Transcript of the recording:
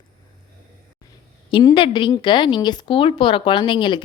இந்த ட்ரிங்க்கை நீங்கள் ஸ்கூல் போகிற குழந்தைங்களுக்கு